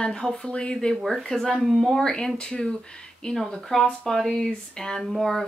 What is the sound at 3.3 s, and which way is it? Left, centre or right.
Speech, centre.